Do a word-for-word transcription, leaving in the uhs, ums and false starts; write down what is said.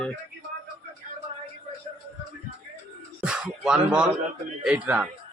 One ball eight run.